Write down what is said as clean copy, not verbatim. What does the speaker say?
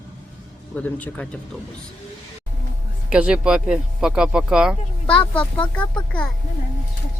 Будемо чекати автобус. Скажи папі пока-пока. Папа, пока-пока.